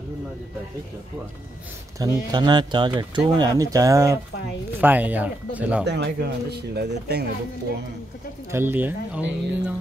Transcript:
Thằng nó cho cho chú nhà đi cho phải à sẽ lo. Cái lia ông.